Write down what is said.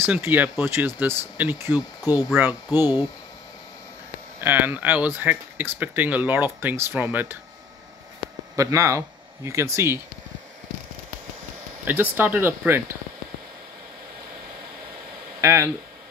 Recently I purchased this Anycubic Kobra Go and I was expecting a lot of things from it, but now you can see I just started a print and